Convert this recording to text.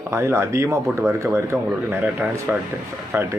Oil அதிகமாக போட்டு வறுக்க வறுக்க உங்களுக்கு நிறையா டிரான்ஸ் ஃபேட்டு.